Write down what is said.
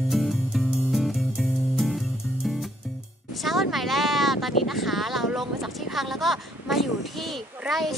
เช้าวันใหม่แล้วตอนนี้นะคะ เราลงมาจากที่พักแล้วก็มาอยู่ที่ไร่